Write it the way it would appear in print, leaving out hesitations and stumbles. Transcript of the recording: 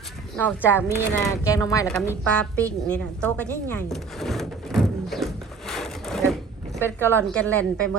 นอกจากมีนะแกงหน่อไม้แล้วก็มีปลาปิ้งนี่นะโต๊ะก็ใหญ่ๆ แบบเป็นกะล่อนแกนแล่นไปหมด